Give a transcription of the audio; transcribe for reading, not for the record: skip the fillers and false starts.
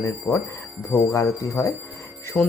পর ভোগ আরতি হয়।